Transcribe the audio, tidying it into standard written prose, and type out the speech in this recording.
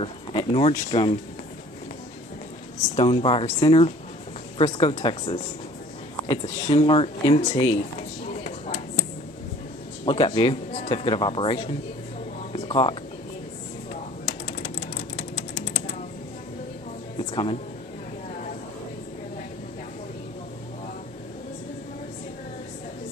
At Nordstrom, Stonebriar Center, Frisco, Texas. It's a Schindler MT. Look at view. Certificate of operation. There's a clock. It's coming.